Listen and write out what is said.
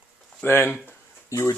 Then you would